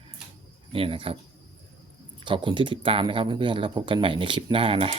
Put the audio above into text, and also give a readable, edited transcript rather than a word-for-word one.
เนี่ยนะครับ ขอบคุณที่ติดตามนะครับเพื่อนๆแล้วพบกันใหม่ในคลิปหน้านะ